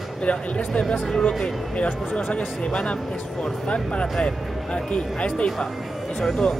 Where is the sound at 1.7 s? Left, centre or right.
Left.